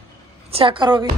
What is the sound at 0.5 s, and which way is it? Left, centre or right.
Speech, centre.